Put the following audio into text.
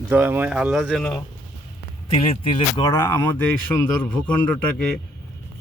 দয়াময় আল্লাহ যেন তিলে তিলে গড়া আমাদের এই সুন্দর ভূখণ্ডটাকে।